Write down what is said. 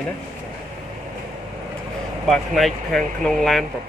ណាបាទផ្នែកខាងក្នុងឡាន។